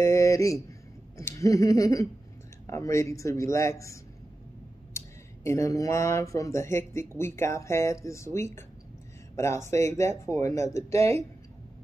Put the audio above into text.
Ready. I'm ready to relax and unwind from the hectic week I've had this week, but I'll save that for another day.